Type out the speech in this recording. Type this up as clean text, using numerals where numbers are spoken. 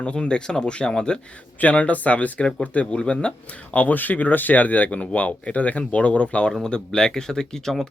নতুন দেখছেন অবশ্যই আমাদের চ্যানেলটা সাবস্ক্রাইব করতে ভুলবেন না, অবশ্যই ভিডিওটা শেয়ার দিয়ে রাখবেন। ওয়াও, এটা দেখেন বড় বড় ফ্লাওয়ারের মধ্যে ব্ল্যাকের সাথে কি চমৎকার।